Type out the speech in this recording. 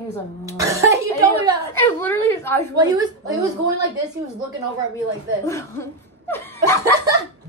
He was like, You told me that. And literally his eyes were Well, he was going like this. He was looking over at me like this.